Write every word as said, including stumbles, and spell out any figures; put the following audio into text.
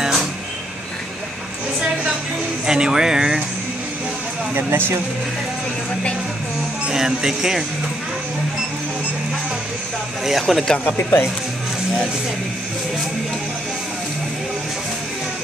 Anywhere. God bless you. Sige po, thank you po. And take care. Eh, ako nagkakape pa eh. Ayan.